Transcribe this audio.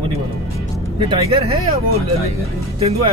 ये टाइगर है या वो तेंदुआ है?